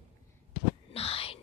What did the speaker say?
9.